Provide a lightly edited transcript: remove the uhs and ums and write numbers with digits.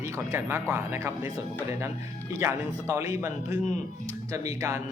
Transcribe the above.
ที่ขอนแก่นมากกว่านะครับในส่วนของประเด็นนั้น อีกอย่างหนึ่ง story มันเพิ่งจะมีการ